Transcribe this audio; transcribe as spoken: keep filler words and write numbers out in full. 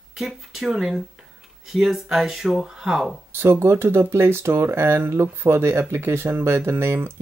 Keep tuning. Here's I show how. So go to the Play Store and look for the application by the name.